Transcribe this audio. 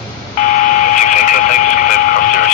6 8 thanks, confirm cross 0.